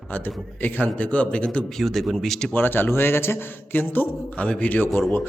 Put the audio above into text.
আর দেখুন এখান থেকেও আপনি কিন্তু ভিউ দেখবেন। বৃষ্টি পড়া চালু হয়ে গেছে, কিন্তু আমি ভিডিও করব।